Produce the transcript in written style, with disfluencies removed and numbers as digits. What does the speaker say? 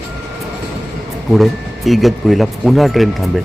पुढे इगतपुरीला पुन्हा ट्रेन थांबेल.